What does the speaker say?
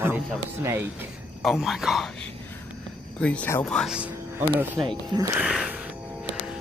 What is a snake? Oh my gosh. Please help us. Oh no, snake.